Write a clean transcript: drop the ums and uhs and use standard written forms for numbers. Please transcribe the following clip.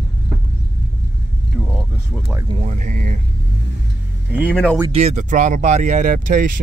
Do all this with like one hand. And even though we did the throttle body adaptation,